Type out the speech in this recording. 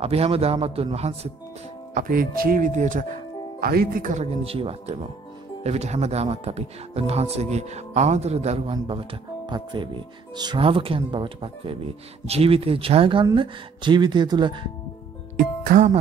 අපි හැමදාමත් උන්වහන්සේ අපේ ජීවිතයට අයිති කරගෙන ජීවත් වෙමු. එවිට හැමදාමත් අපි උන්වහන්සේගේ ආදර දරුවන් බවට පත්වේවි. ශ්‍රාවකයන් බවට පත්වේවි. ජීවිතේ ජය ගන්න, ජීවිතය තුළ ඉතාමත්.